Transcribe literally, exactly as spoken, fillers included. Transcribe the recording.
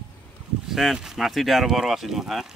সেন মাছিটা আরো বড় আছে মনে হয়।